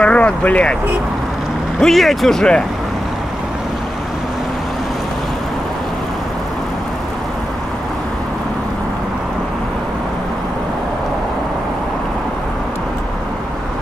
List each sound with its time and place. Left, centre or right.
0.0 s speech: centre
1.8 s speech: centre